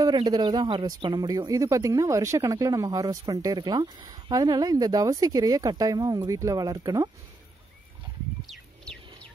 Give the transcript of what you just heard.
ரெண்டு தடவை தான் ஹார்வெஸ்ட் பண்ண முடியும். இது பார்த்திங்கன்னா வருஷ கணக்கில் நம்ம ஹார்வெஸ்ட் பண்ணிட்டே இருக்கலாம். அதனால இந்த தவசிக்கீரையை கட்டாயமாக உங்கள் வீட்டில் வளர்க்கணும்.